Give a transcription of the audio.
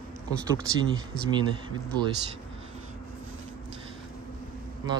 Конструкційні зміни відбулись. На